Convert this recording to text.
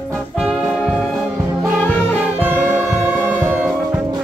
(no speech)